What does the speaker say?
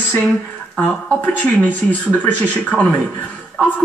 Opportunities for the British economy.